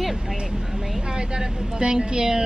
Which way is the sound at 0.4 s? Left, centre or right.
Right.